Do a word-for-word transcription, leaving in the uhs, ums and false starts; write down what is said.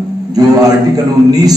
जो आर्टिकल उन्नीस।